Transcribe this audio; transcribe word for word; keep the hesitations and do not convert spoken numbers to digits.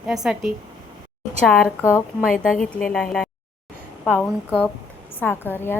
त्यासाठी चार कप मैदा घेतलेला आहे, पाऊण कप साखर या.